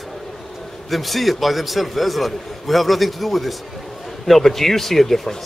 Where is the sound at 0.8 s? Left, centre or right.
Centre.